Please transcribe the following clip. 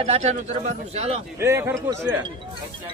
દાઠાનું દરબારનું ચાલો. એ ખરખું છે.